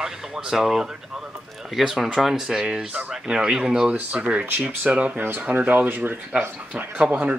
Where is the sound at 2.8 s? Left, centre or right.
Right.